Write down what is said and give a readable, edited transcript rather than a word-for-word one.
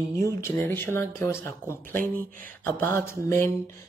New generational girls are complaining about men.